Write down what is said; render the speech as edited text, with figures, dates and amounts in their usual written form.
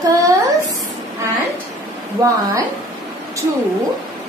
And 1, 2.